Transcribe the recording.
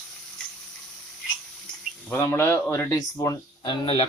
അപ്പോൾ നമ്മൾ 1 ടീസ്പൂൺ എന്നല്ല,